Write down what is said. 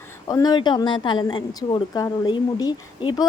ഒന്ന് വിട്ട് ഒന്ന് തല നനച്ച് കൊടുക്കാറുള്ളൂ. ഈ മുടി ഇപ്പോൾ.